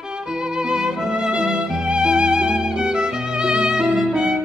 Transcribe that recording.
(no speech)